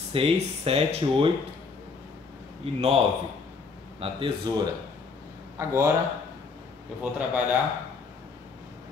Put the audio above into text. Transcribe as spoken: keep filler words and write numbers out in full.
Seis, sete, oito e nove na tesoura. Agora eu vou trabalhar.